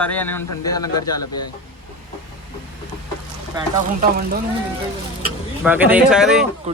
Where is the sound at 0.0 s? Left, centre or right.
Centre.